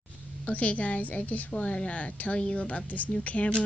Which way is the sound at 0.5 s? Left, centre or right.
Left.